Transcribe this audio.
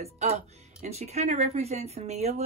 Oh, and she kind of represents me a little.